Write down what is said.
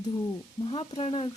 ಮಹಾಪ್ರಾಣ.